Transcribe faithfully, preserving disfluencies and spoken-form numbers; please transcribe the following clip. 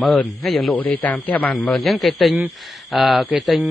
ម៉ឺន ហើយយើងលក់ទេតាមផ្ទះបានមួយម៉ឺន។ អញ្ចឹងគេទិញគេទិញ។